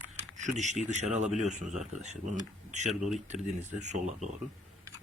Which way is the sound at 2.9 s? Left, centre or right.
Centre.